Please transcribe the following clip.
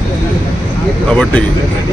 కాబట్టి.